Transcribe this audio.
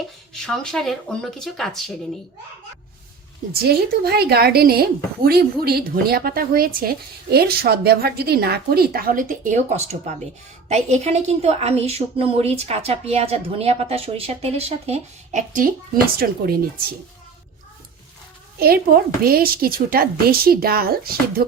সংসারের অন্য কিছু কাজ সেরে নেই। যেহেতু ভাই গার্ডেনে ভুড়ি ভুড়ি ধনিয়া পাতা হয়েছে, এর সদ্ব্যবহার যদি না করি তাহলে তো এও কষ্ট পাবে। তাই এখানে কিন্তু আমি শুকনো মরিচ, কাঁচা পেঁয়াজ আর ধনিয়া পাতা সরিষার তেলের সাথে একটি মিশ্রণ করে নিচ্ছি। এরপর বেশ কিছুটা দেশি ডাল সিদ্ধ।